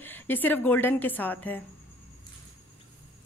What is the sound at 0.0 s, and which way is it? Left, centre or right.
A woman's voice, centre.